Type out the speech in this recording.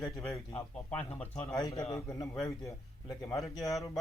Variety વાવી હતી. આ 5 નંબર, 6 નંબર. હા, એ કે વાવી હતી. એટલે કે મારે કે હારું.